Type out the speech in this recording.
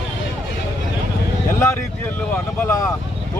ಎಲ್ಲ ರೀತಿಯಲ್ಲೂ ಅನುಬಲ.